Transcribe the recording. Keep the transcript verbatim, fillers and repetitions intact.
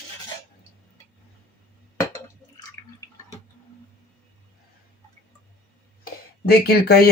Декілька.